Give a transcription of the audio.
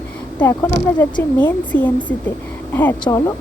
তো এখন আমরা যাচ্ছি মেন সিএমসিতে। হ্যাঁ চলো।